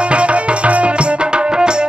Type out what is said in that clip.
(no speech)